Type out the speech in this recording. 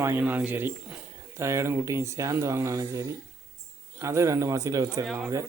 வாங்கினாலும் சரி, தாயாடும் குட்டியும் சேர்ந்து வாங்கினாலும் சரி, அது 2 மாதத்துல விற்றுடலாம். அவங்க.